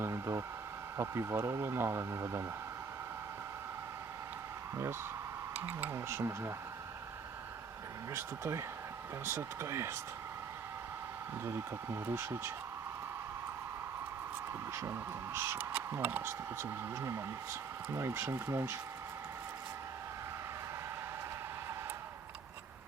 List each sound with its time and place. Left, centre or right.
0.0 s a sound: right
0.9 s speech: right
5.5 s speech: right
8.1 s speech: right
11.4 s speech: right
14.7 s speech: right